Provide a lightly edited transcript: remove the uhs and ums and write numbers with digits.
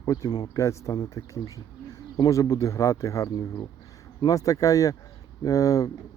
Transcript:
Потім опять стане таким же. А може, буде грати гарну гру. У нас така є.